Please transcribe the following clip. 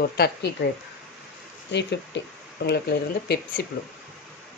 Turkey grape 350 உங்களுக்கு. இது வந்து பெப்சி ப்ளூ.